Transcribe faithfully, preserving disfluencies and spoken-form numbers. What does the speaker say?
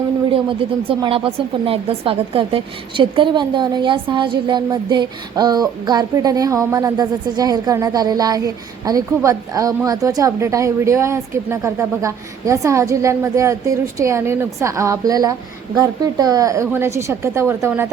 नवीन व्हिडिओमध्ये तुमचं मनापासून पुन्हा एकदा स्वागत करते. शेतकरी बांधवांनो, या सहा जिल्ह्यांमध्ये अ, गारपीट आणि हवामान अंदाजाचं जाहीर करण्यात आलेला आहे आणि खूप अ, महत्त्वाचा अपडेट आहे. व्हिडिओ हा स्किप न करता बघा. या सहा जिल्ह्यांमध्ये अतिवृष्टी आणि नुकसान आपल्याला गारपीट अ, होण्याची शक्यता वर्तवण्यात.